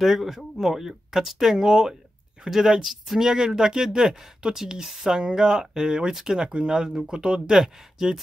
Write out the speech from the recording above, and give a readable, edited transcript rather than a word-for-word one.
もう勝ち点を藤枝1積み上げるだけで、栃木さんが追いつけなくなることで、J2